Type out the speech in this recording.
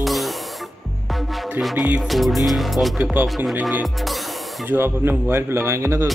3D 4D wallpaper आपको मिलेंगे, जो आप अपने मोबाइल पर लगाएंगे ना तो।